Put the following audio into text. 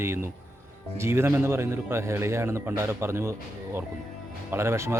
ചെയ്യുന്നു. ജീവിതം എന്ന് പറയുന്നൊരു പ്രഹേളികയാണെന്ന് പണ്ടാരോ പറഞ്ഞു ഓർക്കുന്നു. വളരെ വിഷമ.